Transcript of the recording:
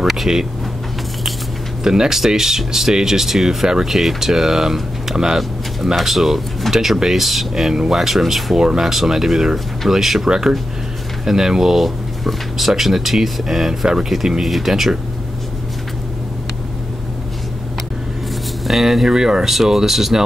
Fabricate. The next stage is to fabricate a maxillo denture base and wax rims for maxillomandibular relationship record, and then we'll section the teeth and fabricate the immediate denture. And here we are. So this is now